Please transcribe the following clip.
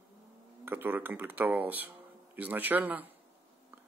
которая комплектовалась изначально.